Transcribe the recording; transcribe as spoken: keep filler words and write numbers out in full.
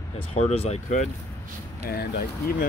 as hard as I could, and I even